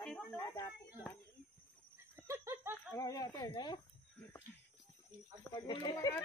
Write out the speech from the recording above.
Ano, yan, ate, kaya? Pagulong lang.